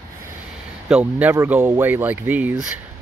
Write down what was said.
They'll never go away like these.